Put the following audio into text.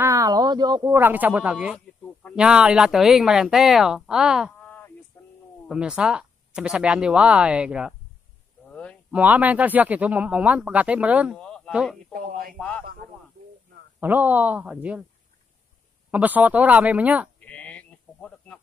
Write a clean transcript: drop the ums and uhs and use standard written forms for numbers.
Lo diukur urang dicabut lagi. Nya lila teuing merentel. Ah. Pemirsa, cabe-cabean deui wae geura. Moal merentel sia kitu moal pegate meureun. Tuh. Halo, anjir. Ngebesot rame mah nya.